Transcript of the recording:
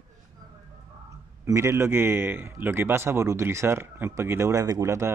Miren lo que pasa por utilizar empaquetaduras de culata.